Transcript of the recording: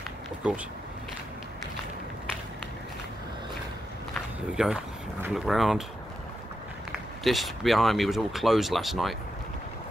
Of course. Here we go. Have a look round. This behind me was all closed last night.